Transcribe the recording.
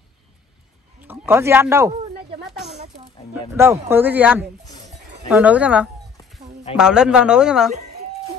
Có gì ăn đâu? Đâu, có cái gì ăn? Vào nấu xem nào. Bảo Lân vào nấu xem nào.